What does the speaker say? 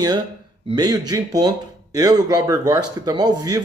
Meio-dia em ponto, eu e o Glauber Gorski estamos ao vivo.